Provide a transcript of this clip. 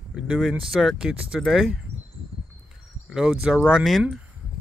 We're doing circuits today. Loads of running.